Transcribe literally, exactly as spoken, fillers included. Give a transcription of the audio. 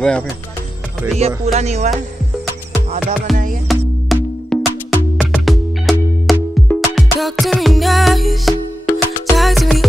रहा है यहाँ पे। तो एक बार ये पूरा नहीं हुआ है, आधा बना है ये। Talk to me nice, talk to me.